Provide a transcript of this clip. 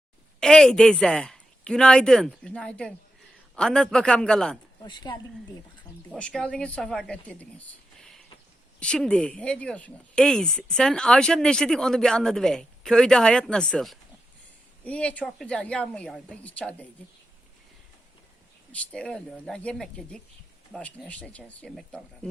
Ey teyze, günaydın. Günaydın. Anlat bakalım kalan. Hoş geldin diye bakalım bir. Hoş geldiniz, sefa getirdiniz. Şimdi Ne diyorsunuz? Eyiz, sen akşam ne işledin onu bir anladı ve. Köyde hayat nasıl? İyi, çok güzel. Yağmur yağdı, içerideydik. İşte öyle öyle yemek yedik. Başka ne işleyeceğiz? Yemek davrandık.